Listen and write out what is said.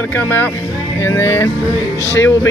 Come out, and then she will be.